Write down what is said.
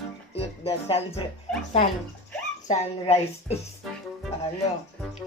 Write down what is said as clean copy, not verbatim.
If the sunrise is ano.